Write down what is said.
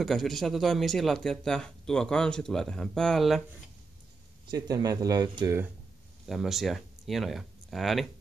Lyhykäisyydessä tämä toimii sillä, että tuo kansi tulee tähän päälle. Sitten meiltä löytyy tämmöisiä hienoja ääni.